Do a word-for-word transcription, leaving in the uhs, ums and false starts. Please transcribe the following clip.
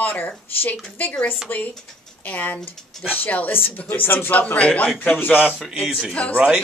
Water, shake vigorously, and the shell is supposed to come Comes off in It, right off. it comes off easy, supposed to right?